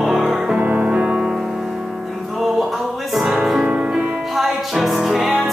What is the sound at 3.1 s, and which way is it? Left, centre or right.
Music, centre.